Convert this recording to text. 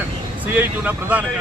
ಸಿಐಟಿಯುನ ಪ್ರಧಾನ.